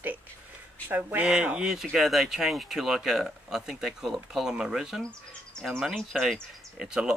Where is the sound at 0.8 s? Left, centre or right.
Right; by 5.0 s centre.